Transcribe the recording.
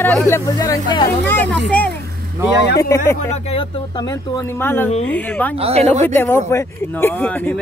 Le pusieron qué. No. Y allá mujer fue la que yo también tuvo animal en el baño. Que no fuiste vos, pues. No, a mí me